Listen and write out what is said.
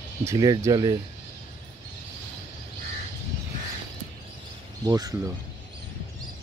ঝিলের জলে বসলো।